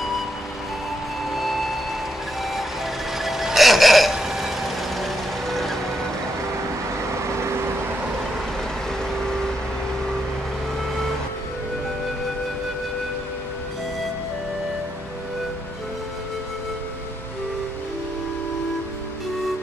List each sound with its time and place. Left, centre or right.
1.3 s vehicle: centre
3.2 s vehicle: centre
7.3 s vehicle: right